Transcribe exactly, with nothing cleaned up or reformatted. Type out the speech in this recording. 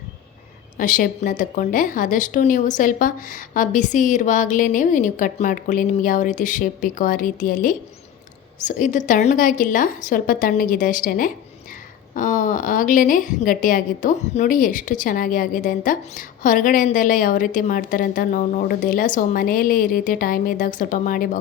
ಶೇಪ್ನ ತಕ್ಕೊಂಡೆ. ಆದಷ್ಟು ನೀವು ಸ್ವಲ್ಪ ಬಿಸಿ ಇರುವಾಗಲೇ ನೀವು ಕಟ್ ಮಾಡ್ಕೊಳ್ಳಿ, ನಿಮ್ಗೆ ಯಾವ ರೀತಿ ಶೇಪ್ ಬೇಕೋ ಆ ರೀತಿಯಲ್ಲಿ. ಸೊ ಇದು ತಣ್ಣಗಾಗಿಲ್ಲ, ಸ್ವಲ್ಪ ತಣ್ಣಗಿದೆ ಅಷ್ಟೇ. ಆಗಲೇ ಗಟ್ಟಿಯಾಗಿತ್ತು. ನೋಡಿ ಎಷ್ಟು ಚೆನ್ನಾಗಿ ಆಗಿದೆ ಅಂತ. ಹೊರಗಡೆಯಿಂದೆಲ್ಲ ಯಾವ ರೀತಿ ಮಾಡ್ತಾರೆ ಅಂತ ನಾವು ನೋಡೋದಿಲ್ಲ. ಸೊ ಮನೆಯಲ್ಲಿ ಈ ರೀತಿ ಟೈಮ್ ಇದ್ದಾಗ ಸ್ವಲ್ಪ ಮಾಡಿ.